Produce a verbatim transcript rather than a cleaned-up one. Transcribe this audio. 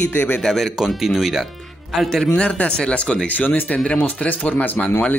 Debe de haber continuidad. Al terminar de hacer las conexiones tendremos tres formas manuales.